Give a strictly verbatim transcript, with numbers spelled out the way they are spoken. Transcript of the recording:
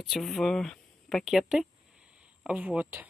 В пакеты. Вот.